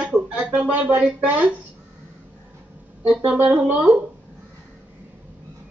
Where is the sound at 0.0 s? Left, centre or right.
Centre.